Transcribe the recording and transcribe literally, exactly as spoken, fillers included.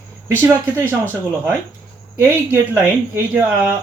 বেশিরভাগ ক্ষেত্রে এই সমস্যাগুলো হয়। এই গেট লাইন, এই যে।